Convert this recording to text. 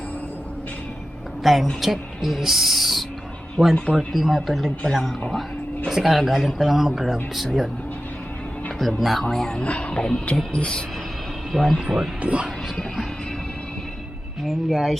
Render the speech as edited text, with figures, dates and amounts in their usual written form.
Time check is 1:40, matulog pa lang ako. Kasi kakagaling ko lang mag-grab. So yun. Tulog na ako ngayon. Time check is 1:40. So, ngayon guys.